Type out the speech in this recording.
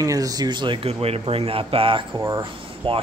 Is usually a good way to bring that back, or